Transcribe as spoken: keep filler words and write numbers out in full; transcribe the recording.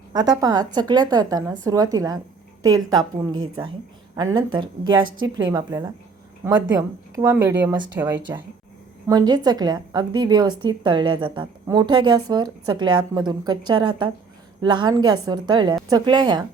आता पहा, चकल्या तळताना सुरुवातीला तेल तापवून घ्यायचं आहे आणि नंतर गॅसची फ्लेम आपल्याला मध्यम किंवा मीडियमच ठेवायची आहे, म्हणजे चकल्या अगदी व्यवस्थित तळल्या जातात. मोठ्या गॅसवर चकल्या आतमधून कच्च्या राहतात, लहान गॅसवर तळल्या चकल्या ह्या.